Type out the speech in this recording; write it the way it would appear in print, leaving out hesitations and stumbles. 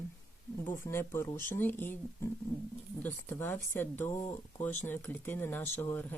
був не порушений і доставався до кожної клітини нашого організму.